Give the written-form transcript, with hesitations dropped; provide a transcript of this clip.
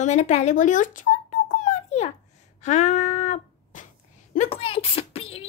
मैंने पहले बोली और छोटू को मार दिया। हाँ, मेरे को एक्सपीरियंस।